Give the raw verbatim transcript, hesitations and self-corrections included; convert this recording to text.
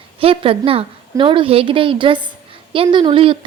ಹೇ ಪ್ರಜ್ಞಾ, ನೋಡು ಹೇಗಿದೆ ಈ ಡ್ರೆಸ್ ಎಂದು ನುಲಿಯುತ್ತಾ.